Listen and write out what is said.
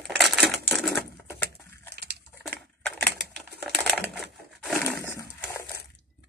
Comme ça.